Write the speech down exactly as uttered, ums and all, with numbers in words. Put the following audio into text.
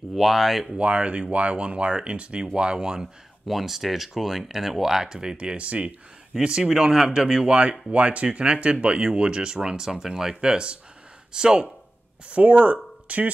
Y wire, the Y one wire, into the Y one one stage cooling, and it will activate the A C. You can see we don't have W Y two connected, but you would just run something like this. So for two